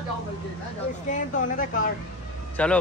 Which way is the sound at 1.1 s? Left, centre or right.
Left.